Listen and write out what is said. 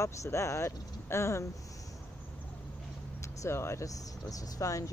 Props to that. So let's just find